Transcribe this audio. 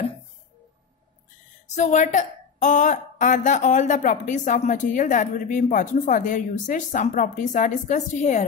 So what are all the properties of material that would be important for their usage? Some properties are discussed here.